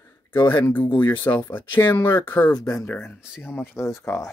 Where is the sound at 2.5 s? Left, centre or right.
Left.